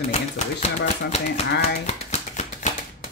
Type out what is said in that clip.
Their intuition about something. I